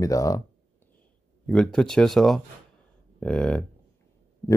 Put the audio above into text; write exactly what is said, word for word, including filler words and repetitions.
이걸 터치해서 예,